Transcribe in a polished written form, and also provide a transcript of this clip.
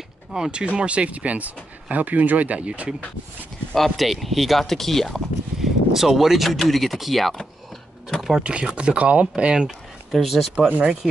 Oh, and two more safety pins. I hope you enjoyed that, YouTube. Update, he got the key out. So what did you do to get the key out? Took apart the column, and there's this button right here.